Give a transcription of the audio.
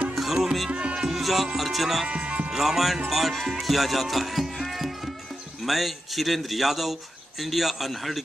घरों में पूजा अर्चना, रामायण पाठ किया जाता है। मैं खीरेंद्र यादव, इंडिया अनहर्ड।